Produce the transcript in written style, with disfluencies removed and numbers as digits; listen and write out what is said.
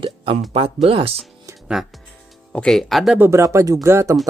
14. Nah, oke, ada beberapa juga teman-teman.